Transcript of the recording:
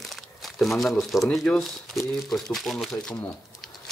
Te mandan los tornillos y pues tú ponlos ahí como